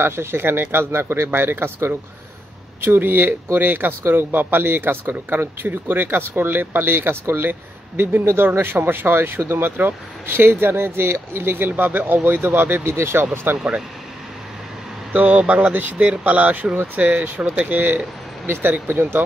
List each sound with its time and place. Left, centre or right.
0.0 s speech: right
12.8 s speech: right
15.1 s speech: right